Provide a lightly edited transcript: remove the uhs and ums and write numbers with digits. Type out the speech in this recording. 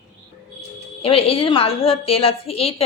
এবার এই যে মাছ ভাজার তেল আছে, এই তেল।